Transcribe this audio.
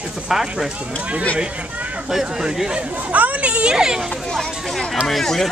It's a pie crust in there. We can eat. Tastes pretty good. I want to eat it. I mean, if we had